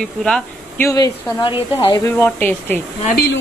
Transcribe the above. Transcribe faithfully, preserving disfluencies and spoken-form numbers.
पूरा क्यों वेस्ट करना, और ये तो है भी बहुत टेस्टी। मैं भी लूँ।